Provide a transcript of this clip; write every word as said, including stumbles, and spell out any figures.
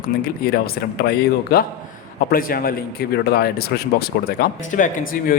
നോക്കുന്നെങ്കിൽ ഈ ഒരു അവസരം ട്രൈ ചെയ്ത് നോക്കുക. അപ്ലൈ ചെയ്യാനുള്ള ലിങ്ക് വീഡിയോയുടെ താഴെ ഡിസ്ക്രിപ്ഷൻ ബോക്സിൽ കൊടുത്തേക്കാം. Next vacancy.